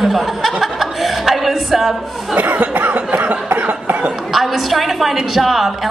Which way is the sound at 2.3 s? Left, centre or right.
Right.